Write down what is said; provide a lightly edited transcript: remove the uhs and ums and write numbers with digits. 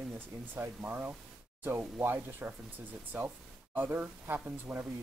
This inside Morrow, so Y just references itself. Other happens whenever you